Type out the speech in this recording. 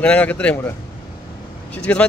Nanga că tremură. Știți că-ți mai